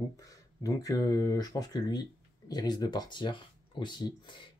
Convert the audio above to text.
Donc je pense que lui, il risque de partir aussi.